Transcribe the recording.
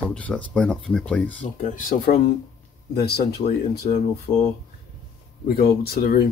So just explain that for me, please. Okay, so from the central heating Terminal 4, we go to the room.